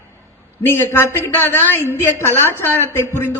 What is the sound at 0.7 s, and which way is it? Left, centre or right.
Speech, left.